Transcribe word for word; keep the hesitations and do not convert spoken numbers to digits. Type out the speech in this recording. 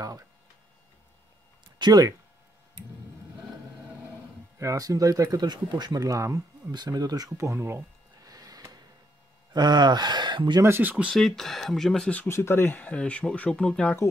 Dále. Čili já si tady také trošku pošmrdlám, aby se mi to trošku pohnulo. Můžeme si zkusit, můžeme si zkusit tady šoupnout nějakou.